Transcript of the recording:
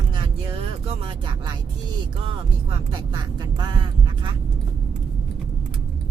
ำงานเยอะก็มาจากหลายที่ก็มีความแตกต่างกันบ้างนะคะ